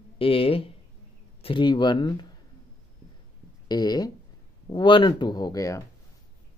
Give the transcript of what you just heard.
A31 A12 हो गया।